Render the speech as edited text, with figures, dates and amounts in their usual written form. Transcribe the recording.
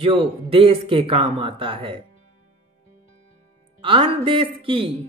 जो देश के काम आता है। आन देश की।